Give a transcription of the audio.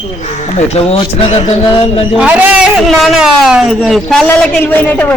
అమ్మ ఎట్లా పోవచ్చు నాకు అర్థం కదా లంచం. అరే నాన్న కళ్ళకి వెళ్ళిపోయినట్టు.